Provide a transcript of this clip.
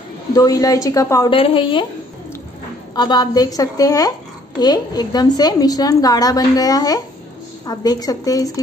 2 इलायची का पाउडर है ये। अब आप देख सकते हैं ये एकदम से मिश्रण गाढ़ा बन गया है। आप देख सकते हैं इसकी।